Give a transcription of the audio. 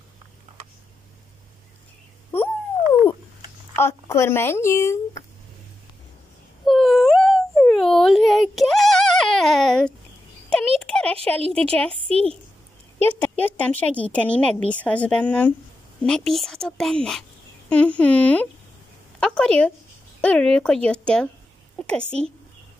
Hú, akkor menjünk. Jó reggelt! Te mit keresel itt, Jessie? Jöttem segíteni, megbízhatsz bennem. Megbízhatok benne? Uh-huh. Akkor jó. Örülök, hogy jöttél. Köszi.